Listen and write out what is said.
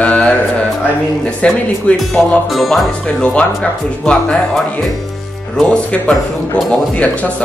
I mean semi liquid form of लोबान। इसमें लोबान का खुशबू आता है और ये रोज के परफ्यूम को बहुत ही अच्छा।